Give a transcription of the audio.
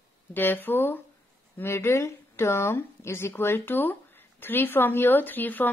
Therefore, middle term is equal to 3 from here, 3 from